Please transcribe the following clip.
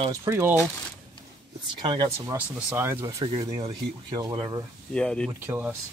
It's pretty old. It's kind of got some rust on the sides, but I figured, you know, the heat would kill whatever. Yeah, dude. Would kill us.